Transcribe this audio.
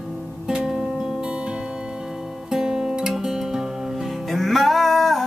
In my